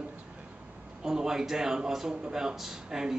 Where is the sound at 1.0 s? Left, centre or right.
Centre.